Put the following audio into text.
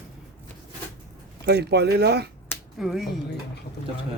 เฮ้ย ปล่อยเลยเหรอ เอ้ย เฮ้ยเอาเข้าตัว